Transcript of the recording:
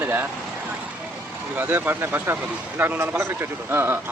ఇదిగో అదే పాట నేను బస్ స్టాప్లో తీసాను. ఇందాక నువ్వు నన్ను పలకరించావు చూడు.